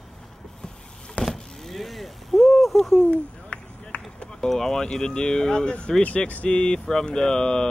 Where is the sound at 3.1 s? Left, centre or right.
Left.